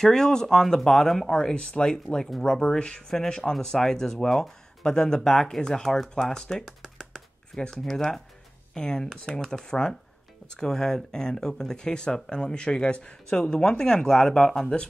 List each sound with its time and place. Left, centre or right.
0.0 s speech: centre
1.3 s speech: left
2.0 s speech: centre
6.6 s a sound: centre
7.7 s speech: centre